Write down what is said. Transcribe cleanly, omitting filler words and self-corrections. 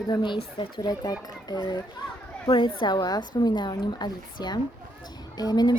Do miejsca, które tak polecała, wspominała o nim Alicja. Mianowicie.